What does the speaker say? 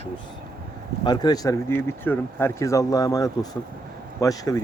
Arkadaşlar, videoyu bitiriyorum. Herkes Allah'a emanet olsun. Başka video.